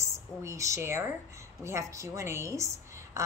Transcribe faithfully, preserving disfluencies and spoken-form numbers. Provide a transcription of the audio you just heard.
We share, we have Q and A's.